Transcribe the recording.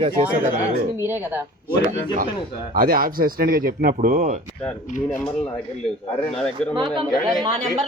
చేసావు కదా నువ్వు. మీరే కదా. అదే ఆఫీస్ అసిస్టెంట్ గా చెప్పినప్పుడు. సార్, మీ నెంబర్లు నా దగ్గర లేవు సార్. నా దగ్గర ఉన్న నెంబర్ మా నెంబర్.